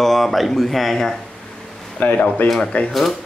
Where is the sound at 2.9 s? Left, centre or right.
Centre.